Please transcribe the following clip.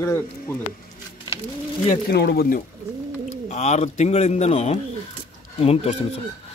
ಕುಂದ್ರಿ. ಈ ಹಕ್ಕಿ ನೋಡ್ಬೋದು ನೀವು, 6 ತಿಂಗಳಿಂದನೂ ಮುಂದೆ ತೋರಿಸ್ತೀನಿ ಸ್ವಲ್ಪ.